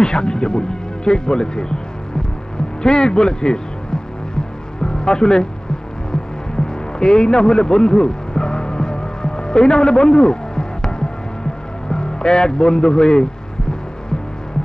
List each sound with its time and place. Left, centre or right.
0.0 s speech: left
2.8 s speech: left
7.0 s music: left
11.9 s speech: left